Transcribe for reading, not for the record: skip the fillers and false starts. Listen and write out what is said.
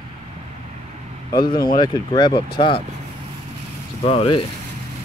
Other than what I could grab up top, that's about it.